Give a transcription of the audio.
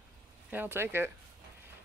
Yeah, I'll take it.